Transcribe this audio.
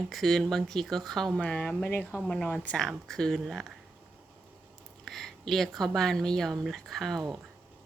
คืนบางทีก็เข้ามาไม่ได้เข้ามานอน3 คืนละ เรียกเข้าบ้านไม่ยอมเข้า